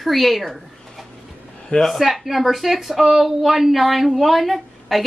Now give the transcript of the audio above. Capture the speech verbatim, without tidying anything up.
Creator. Yeah. Set number six oh one nine one.